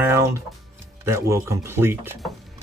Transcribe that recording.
Round that will complete.